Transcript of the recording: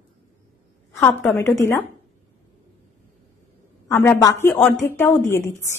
Half tomato দিলাম, আমরা বাকি অর্ধেকটাও দিয়ে দিচ্ছি।